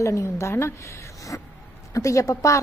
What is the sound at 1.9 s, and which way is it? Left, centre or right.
Speech, left.